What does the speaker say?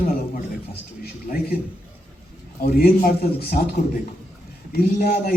Love ಮಾಡ್ಬೇಕು first. You should like him. ಅವ್ರು ಏನು ಮಾಡ್ತಾರೆ ಅದಕ್ಕೆ ಸಾಥ್ ಕೊಡಬೇಕು. ಇಲ್ಲ ನಾ.